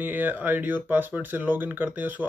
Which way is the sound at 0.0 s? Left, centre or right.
Right.